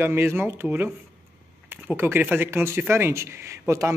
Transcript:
A mesma altura, porque eu queria fazer cantos diferentes. Botar